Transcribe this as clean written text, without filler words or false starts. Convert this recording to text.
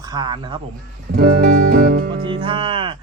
คาญนะครับผม บางทีถ้า